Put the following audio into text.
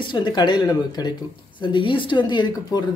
East வந்து கடையில் நமக்கு கிடைக்கும். ஸோ அந்த ஈஸ்ட் வந்து எதுக்கு போடுறது?